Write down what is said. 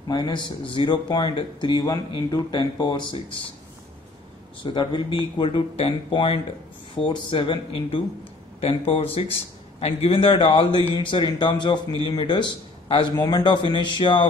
Minus 0.31 into 10 power 6. So that will be equal to 10.47 into 10 power 6. And given that all the units are in terms of millimeters, as moment of inertia